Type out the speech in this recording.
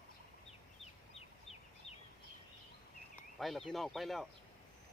ไปแล้วพี่น้องไปแล้ว